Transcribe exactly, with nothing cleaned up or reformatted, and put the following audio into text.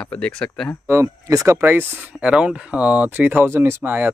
यहाँ पे देख सकते हैं। तो इसका price around three thousand इसमें आया।